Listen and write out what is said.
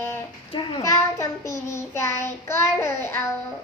เจ้า เจ้าจำปีดีใจก็เลยเอา